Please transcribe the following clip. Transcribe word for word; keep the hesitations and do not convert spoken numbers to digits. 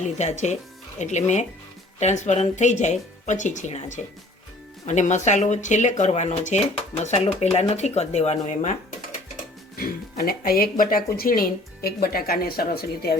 લીધા છે, એટલે મેં ટ્રાન્સપરન્ટ થઈ જાય પછી છીણા છે. અને મસાલો છેલ્લે કરવાનો છે, મસાલો પહેલાં નથી કરી દેવાનો એમાં. અને આ એક બટાકું છીણી એક બટાકાને સરસ રીતે.